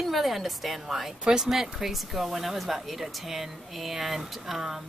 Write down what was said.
Didn't really understand why. First met Crazy Girl when I was about 8 or 10, and